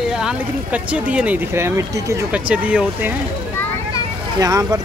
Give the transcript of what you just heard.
यहाँ लेकिन कच्चे दिए नहीं दिख रहे हैं, मिट्टी के जो कच्चे दिए होते हैं यहाँ पर।